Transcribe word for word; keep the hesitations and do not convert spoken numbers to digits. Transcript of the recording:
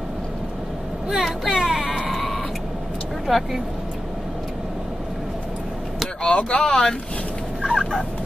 Here, Jackie. They're all gone.